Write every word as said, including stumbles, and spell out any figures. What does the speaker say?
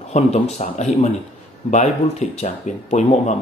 Hon dom sang a hi manin Bible thei chang pen poimo ma.